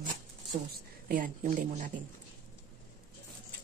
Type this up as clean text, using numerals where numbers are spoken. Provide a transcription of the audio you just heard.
Sauce. Ayan, yung lemon natin.